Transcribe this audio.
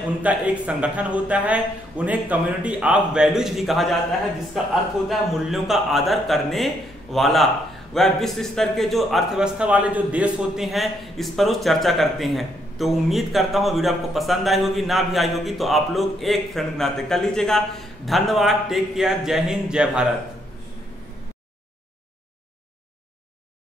उनका एक संगठन होता है, उन्हें community of values भी कहा जाता है, जिसका अर्थ होता है मूल्यों का आदर करने वाला। वह विश्व स्तर के जो अर्थव्यवस्था वाले जो देश होते हैं इस पर वो चर्चा करते हैं। तो उम्मीद करता हूँ वीडियो आपको पसंद आई होगी, ना भी आई होगी तो आप लोग एक फ्रेंड के नाते कर लीजिएगा। धन्यवाद, टेक केयर, जय हिंद, जय भारत।